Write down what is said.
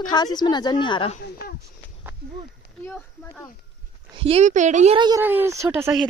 खास इसमें नजर नहीं आ रहा। ये भी पेड़ है, ये रहा, ये रहा, ये छोटा सा, ये।